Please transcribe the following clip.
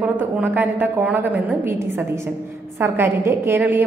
പുറത്ത് ഉണക്കാനിട്ട കോണകമെന്ന് VT Satheesan. സർക്കാരിന്റെ കേരളീയ